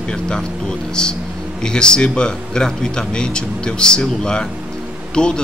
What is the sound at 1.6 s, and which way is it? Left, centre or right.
Speech, centre.